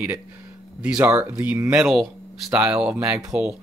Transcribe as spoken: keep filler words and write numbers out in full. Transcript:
It. These are the metal style of Magpul.